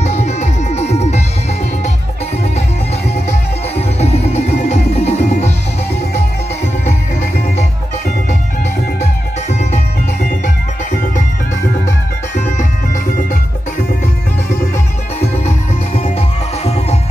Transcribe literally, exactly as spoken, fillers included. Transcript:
(no speech)